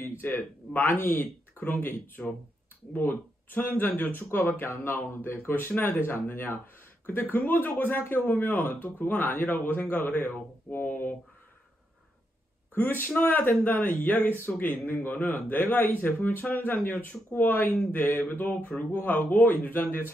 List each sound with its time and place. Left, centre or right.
0.0 s a sound: left
0.4 s speech: left
12.7 s speech: left